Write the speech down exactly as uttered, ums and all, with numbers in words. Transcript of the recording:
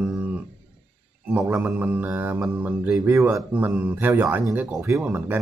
Một là mình mình mình mình review, mình theo dõi những cái cổ phiếu mà mình đang.